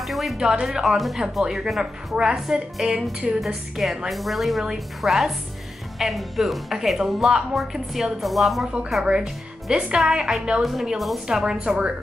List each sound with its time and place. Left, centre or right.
0.0 s music: centre
0.4 s a woman's voice: centre
3.3 s a woman's voice: centre
4.1 s speech: centre
9.0 s a woman's voice: centre